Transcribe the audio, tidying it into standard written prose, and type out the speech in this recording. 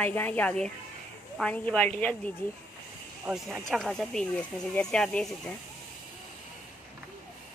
गाय के आगे पानी की बाल्टी रख दी थी और उसने अच्छा खासा पी लिया इसमें से, जैसे आप देख सकते हैं।